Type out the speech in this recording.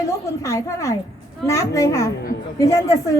รู้คุณขายเท่าไหร่ นับเลยค่ะ ดิฉันจะซื้อ